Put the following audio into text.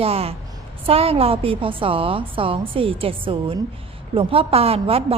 ยา สร้างราวปีพ.ศ. 2470 หลวงพ่อปานวัดบ